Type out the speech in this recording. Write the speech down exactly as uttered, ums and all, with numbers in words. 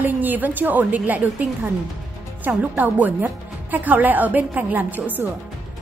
Linh Nhi vẫn chưa ổn định lại được tinh thần. Trong lúc đau buồn nhất, Thạch Hạo lại ở bên cạnh làm chỗ dựa.